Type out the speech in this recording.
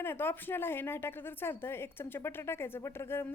नाही तर ऑप्शनल आहे, नाही टाकलं तर चालतं. एक चमचा बटर टाकायचं. बटर गरम.